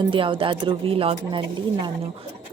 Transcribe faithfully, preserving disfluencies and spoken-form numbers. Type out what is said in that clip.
ಒಂದು ಯಾವುದಾದ್ರೂ ವಿಲಾಗ್ನಲ್ಲಿ ನಾನು.